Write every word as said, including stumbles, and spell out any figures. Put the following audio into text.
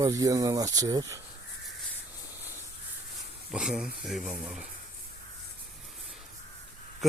Yenidən açıb. Baxın heyvanlara.